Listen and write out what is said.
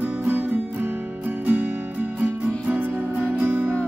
Your hands go round your throat.